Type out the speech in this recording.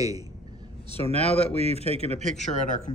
So now that we've taken a picture at our